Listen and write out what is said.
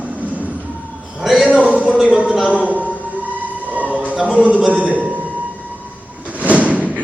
ಹೊರೆಯನ್ನು ಹೊತ್ತುಕೊಂಡು ಇವತ್ತು ನಾನು ತಮ್ಮ ಮುಂದೆ ಬಂದಿದ್ದೇನೆ.